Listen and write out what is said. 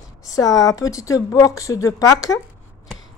Sa petite box de Pâques.